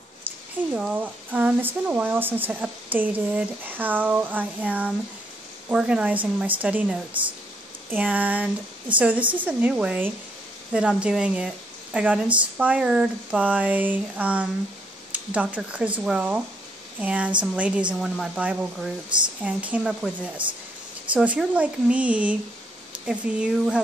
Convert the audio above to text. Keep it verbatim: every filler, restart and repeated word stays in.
Hey y'all, um, it's been a while since I updated how I am organizing my study notes. And so this is a new way that I'm doing it. I got inspired by um, Doctor Criswell and some ladies in one of my Bible groups and came up with this. So if you're like me, if you have